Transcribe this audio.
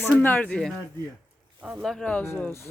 Sınlar diye. Gitsinler diye. Allah razı olsun.